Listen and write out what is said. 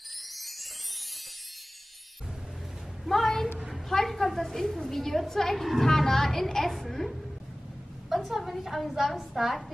Moin! Heute kommt das Infovideo zur Equitana in Essen. Und zwar bin ich am Samstag,